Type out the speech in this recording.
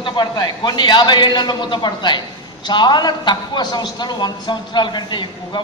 మూతపడతాయి, కొన్ని 50 ఏళ్లలో మూతపడతాయి. చాలా తక్కువ సంస్థలు 100 సంవత్సరాల కంటే ఎక్కువగా.